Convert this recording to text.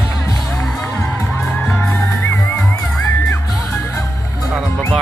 Parang babae.